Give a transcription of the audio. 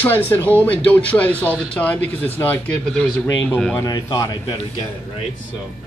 Try this at home and don't try this all the time because it's not good, but there was a rainbow one and I thought I'd better get it, right? So.